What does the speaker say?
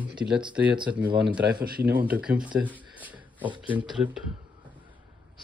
Die letzte jetzt, wir waren in drei verschiedene Unterkünfte auf dem Trip.